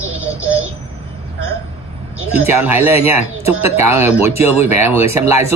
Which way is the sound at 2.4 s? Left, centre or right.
Centre.